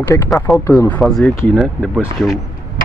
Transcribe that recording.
O que é que tá faltando fazer aqui, né? Depois que eu